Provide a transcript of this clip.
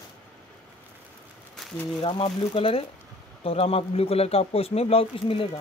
ये Rama blue colour है, तो रामा ब्लू कलर का आपको इसमें ब्लाउज पीस मिलेगा।